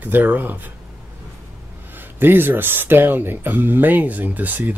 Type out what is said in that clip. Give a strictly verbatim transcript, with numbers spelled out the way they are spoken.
Thereof. These are astounding, amazing to see.